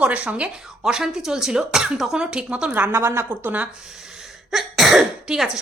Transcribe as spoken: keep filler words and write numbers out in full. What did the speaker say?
বরের সঙ্গে অশান্তি চলছিল, তখনও ঠিক মতন রান্নাবান্না করতো না, ঠিক আছে।